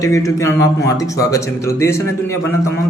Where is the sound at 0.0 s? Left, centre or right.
Centre.